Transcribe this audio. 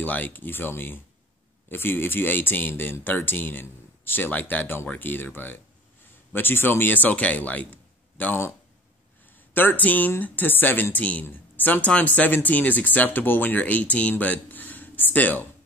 Like, you feel me? If you 18, then 13 and shit like that don't work either. But you feel me? It's okay. Like, don't 13 to 17. Sometimes 17 is acceptable when you're 18, but still.